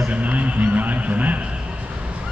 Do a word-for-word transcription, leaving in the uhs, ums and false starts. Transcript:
Nine, clean ride for Matt.